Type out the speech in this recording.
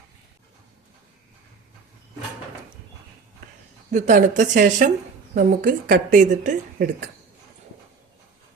ഇത് തണുത്ത ശേഷം നമുക്ക് കട്ട് ചെയ്തിട്ട് എടുക്കാം.